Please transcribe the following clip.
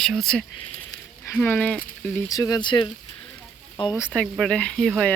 হচ্ছে মানে লিচু গাছের অবস্থা একবারে ই হয়ে।